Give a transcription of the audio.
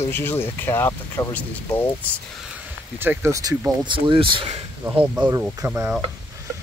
There's usually a cap that covers these bolts. You take those two bolts loose, and the whole motor will come out.